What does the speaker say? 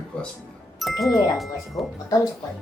될 것 같습니다. 집행유예란 무엇이고 어떤 조건이?